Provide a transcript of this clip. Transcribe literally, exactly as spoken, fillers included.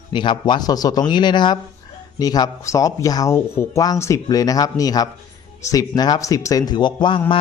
นี่ครับวัดสดๆตรงนี้เลยนะครับ นี่ครับ soft ยาวโอ้โหกว้าง สิบ เลยนะครับนี่ครับ สิบ นะครับ สิบ เซนถือว่ากว้างมาก